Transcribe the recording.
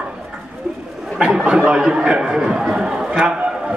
แบ่งปันรอยยิ้มกัน ครับ